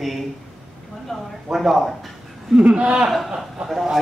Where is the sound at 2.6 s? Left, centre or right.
Right.